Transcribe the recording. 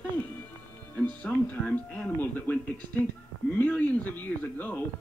Thing. And sometimes animals that went extinct millions of years ago.